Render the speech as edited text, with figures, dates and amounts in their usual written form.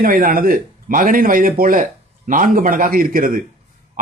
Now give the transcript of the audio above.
வயதானது மகனின் வயதைப் போல 4 மடங்காக இருக்கிறது.